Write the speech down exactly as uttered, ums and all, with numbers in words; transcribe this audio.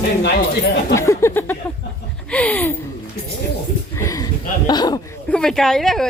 คือไปไกลได้อ.